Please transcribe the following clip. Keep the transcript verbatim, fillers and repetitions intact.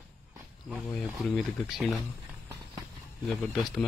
वो है गुरमीत गक्षीणा, जबरदस्त।